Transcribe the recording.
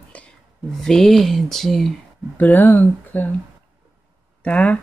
Verde, branca, tá?